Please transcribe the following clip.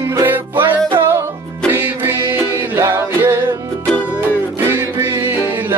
Repuesto, vivila bien, vivila.